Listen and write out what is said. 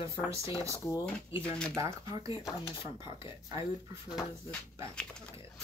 The first day of school, either in the back pocket or in the front pocket. I would prefer the back pocket.